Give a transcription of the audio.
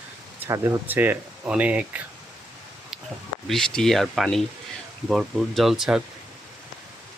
ছাদে হচ্ছে অনেক বৃষ্টি আর পানি ভরপুর জলছাদ।